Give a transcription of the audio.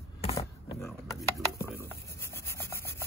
And now maybe do a little.